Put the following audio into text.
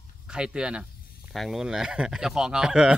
ใครเตือนอ่ะ ทางนู้นแหละ เจ้าของเขา